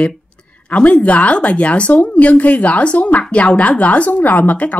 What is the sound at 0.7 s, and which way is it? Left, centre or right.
Speech, left.